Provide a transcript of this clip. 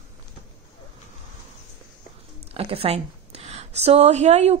Okay, fine. So here you